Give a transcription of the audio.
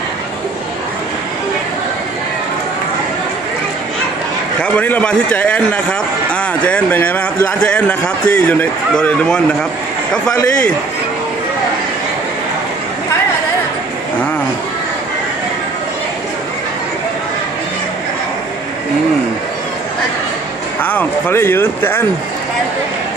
ครับวันนี้เรามาที่ใจแอนนะครับใจแอนเป็นไงบ้างครับร้านใจแอนนะครับที่อยู่ในโดเรมอนนะครับครับฟาลี อ้าวฟาลียืนใจแอน